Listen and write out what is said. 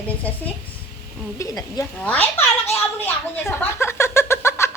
Sa 6. Hindi na iya. Ay, para kaya mo na ako niya sabat.